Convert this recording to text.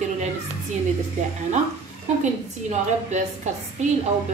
ديروا لها نفس التزيين اللي درت لها أنا، ممكن تزينوها غير بسكر ثقيل او.